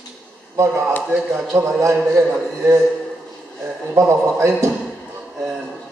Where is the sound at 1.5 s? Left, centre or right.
Right.